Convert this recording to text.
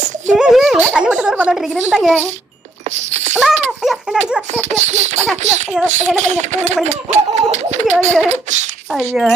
കല്ല് പൊട്ടി തോറും വന്നോണ്ടിരിക്കുന്നത് എന്താ? അയ്യോ, എന്നെ അടിച്ചു. അയ്യോ, അയ്യോ, അയ്യോ, എന്നെ കൊല്ലുന്നു, എന്നെ കൊല്ലുന്നു. അയ്യോ, അയ്യോ, അയ്യോ.